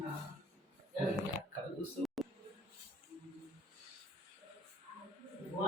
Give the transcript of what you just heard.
ఎక్కడ చూస్తావు?